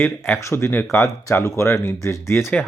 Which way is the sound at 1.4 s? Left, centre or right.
Left.